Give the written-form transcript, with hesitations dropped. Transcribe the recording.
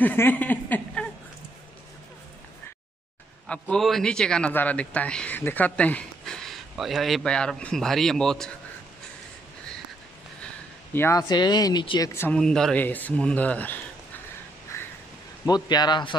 आपको नीचे का नज़ारा दिखता है, दिखाते हैं। और ये यार भारी है बहुत। यहाँ से नीचे एक समुंदर है, समुंदर बहुत प्यारा सा।